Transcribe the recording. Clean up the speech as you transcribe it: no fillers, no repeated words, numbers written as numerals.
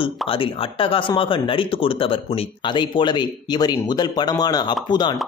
அதில் அட்டகாசமாக நடித்து கொடுத்தவர் புனித். அதை போலவே இவரின் முதல் படமான அப்புதான்.